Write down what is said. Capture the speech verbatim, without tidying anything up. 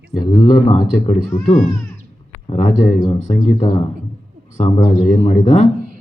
ಎಲ್ಲರನ್ನೂ ಆಚೆ ಕಳಿಸ್ಬಿಟ್ಟು ರಾಜ, ಇವನು ಸಂಗೀತ ಸಾಮ್ರಾಜ ಏನು ಮಾಡಿದ?